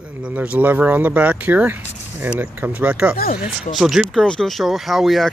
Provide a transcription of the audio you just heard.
And then there's a lever on the back here, and it comes back up. Oh, that's cool. So Jeep Girl's going to show how we